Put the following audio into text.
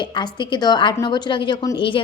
আজ থেকে 8-9 বছর আগে যখন এই